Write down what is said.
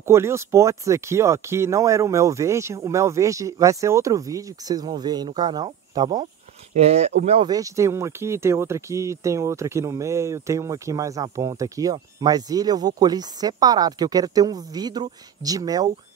Colhi os potes aqui, ó, que não era o mel verde. O mel verde vai ser outro vídeo que vocês vão ver aí no canal, tá bom? O mel verde tem um aqui, tem outro aqui, tem outro aqui no meio, tem um aqui mais na ponta aqui, ó. Mas ele eu vou colher separado, que eu quero ter um vidro de mel.